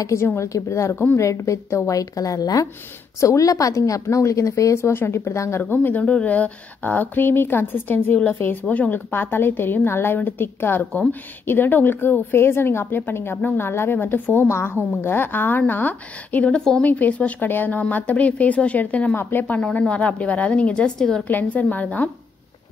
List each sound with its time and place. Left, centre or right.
0.0 s a woman's voice: left
5.6 s speech: left
8.6 s speech: left
8.9 s speech: left
10.8 s speech: left
16.8 s speech: left
21.3 s speech: left